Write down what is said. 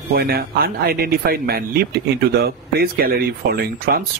When an unidentified man leaped into the press gallery following Trump's